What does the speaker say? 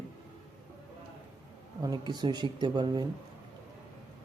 অনেক কিছু শিখতে পারবেন।